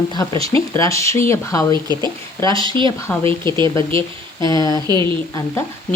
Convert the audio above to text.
ಅಂತಹ ಪ್ರಶ್ನೆ ರಾಷ್ಟ್ರೀಯ ಭಾವೈಕ್ಯತೆ. ರಾಷ್ಟ್ರೀಯ ಭಾವೈಕ್ಯತೆಯ ಬಗ್ಗೆ ಹೇಳಿ ಅಂತ.